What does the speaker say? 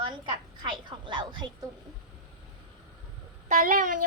อนกับไข่ของเราไข่ตุ๋น ตอนแรกมัน